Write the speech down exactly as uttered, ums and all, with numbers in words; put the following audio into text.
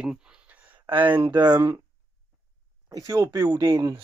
And um, if you're building